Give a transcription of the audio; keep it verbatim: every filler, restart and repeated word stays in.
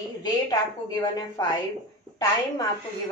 Rate आपको given है five, time आपको गिवन।